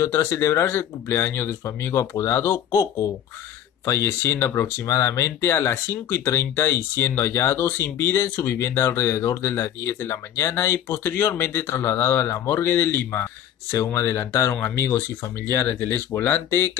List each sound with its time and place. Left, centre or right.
0.0 s speech: left